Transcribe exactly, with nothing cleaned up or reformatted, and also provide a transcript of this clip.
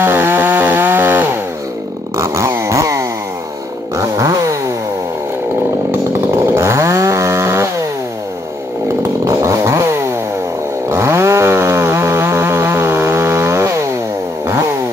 (no speech)